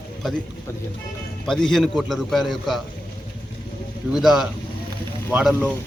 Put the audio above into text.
15 కోట్ల రూపాయల యొక్క వివిధ వాడల్లో.